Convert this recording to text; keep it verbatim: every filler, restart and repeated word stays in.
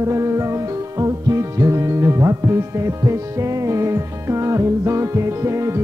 L'homme en qui Dieu ne voit plus ses péchés, car ils ont été.